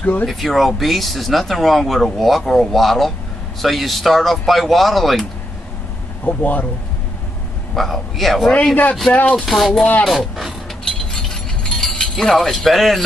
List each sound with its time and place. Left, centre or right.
0.0 s speech: left
0.3 s speech: centre
6.2 s speech: left
7.7 s speech: centre
9.1 s speech: left
9.5 s speech: centre
10.9 s clink: centre